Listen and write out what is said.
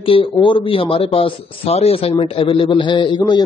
के और भी हमारे पास सारे असाइनमेंट अवेलेबल हैं। इग्नू।